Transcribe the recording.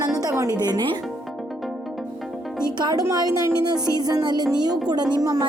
ತಗೊಂಡಿದ್ದೇನೆ. ಈ ಕಾಡು ಮಾವಿನ ಹಣ್ಣಿನ ಸೀಸನ್ನಲ್ಲಿ ನೀವು ಕೂಡ ನಿಮ್ಮ